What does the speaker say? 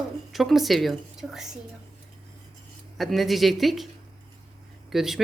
Çok mu seviyorsun? Çok seviyorum. Hadi ne diyecektik? Görüşmek